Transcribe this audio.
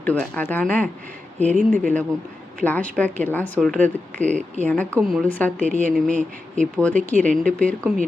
அதானே? எரிந்து விழவும். ஃப்ளாஷ்பேக் எல்லாம் சொல்கிறதுக்கு எனக்கும் முழுசாக தெரியணுமே. இப்போதைக்கு ரெண்டு பேருக்கும்.